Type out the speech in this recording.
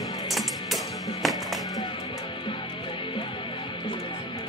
(no speech)